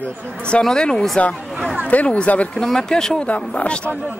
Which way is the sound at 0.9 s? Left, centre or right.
Centre.